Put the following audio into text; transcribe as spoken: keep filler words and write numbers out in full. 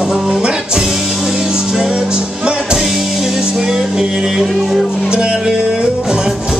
My team is trucks, my team is clear, it is everything I love.